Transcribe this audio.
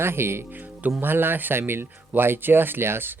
आहे. तुम्हाला सामील व्हायचे असल्यास.